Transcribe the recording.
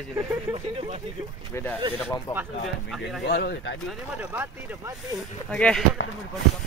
Beda kelompok. Pas udah akhir-akhir. Tadi ini mah udah mati, udah mati. Oke.